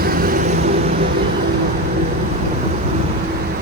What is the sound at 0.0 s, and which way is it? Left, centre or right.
Vehicle, right.